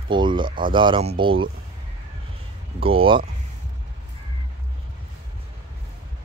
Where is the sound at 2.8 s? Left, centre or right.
Right.